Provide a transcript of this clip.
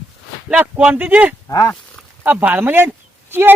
લે કોંતીજી. હા. આ ભારમલિયા. ચિયા.